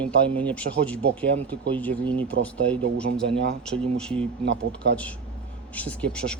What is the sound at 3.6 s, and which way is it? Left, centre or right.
Speech, centre.